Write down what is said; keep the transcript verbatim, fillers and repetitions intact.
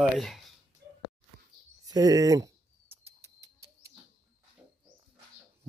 Same.